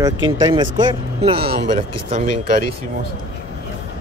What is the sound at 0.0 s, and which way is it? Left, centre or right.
Speech, centre.